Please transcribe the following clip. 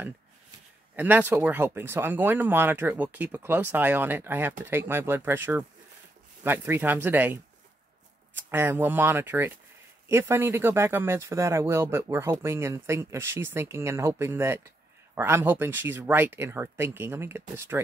And that's what we're hoping. So I'm going to monitor it. We'll keep a close eye on it. I have to take my blood pressure like 3 times a day. And we'll monitor it. If I need to go back on meds for that, I will. But we're hoping and think, she's thinking and hoping that, or I'm hoping she's right in her thinking. Let me get this straight.